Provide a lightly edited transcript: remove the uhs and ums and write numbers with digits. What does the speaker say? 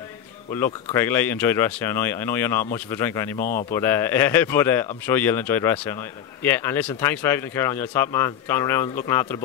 Well, look, Craig, let you enjoy the rest of your night. I know you're not much of a drinker anymore, but I'm sure you'll enjoy the rest of your night. Like. Yeah, and listen, thanks for everything, Kieran. You're a top man, going around looking after the